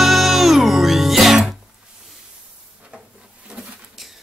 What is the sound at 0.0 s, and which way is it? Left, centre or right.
Music, centre.